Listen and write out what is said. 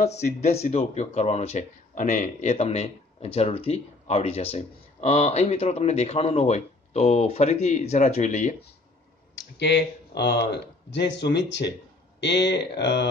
સીધે સીધો ઉપયોગ કરવાનો છે અને એ તમને જરૂરથી આવડી જશે. અહીં મિત્રો, તમને દેખાણું ન હોય તો ફરીથી જરા જોઈ લઈએ કે જે સુમિત છે એ.